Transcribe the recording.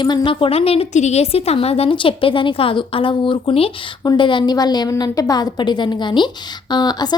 ఏమన్నా కూడా నేను తిరిగేసి సమాధానం చెప్పేదాన్ని కాదు. అలా ఊరుకుని ఉండేదాన్ని. వాళ్ళు ఏమన్నా అంటే బాధపడేదాన్ని. కానీ అసలు.